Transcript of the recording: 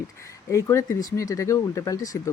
এই করে 30 মিনিট এটাকে উল্টে পাল্টে সিদ্ধ।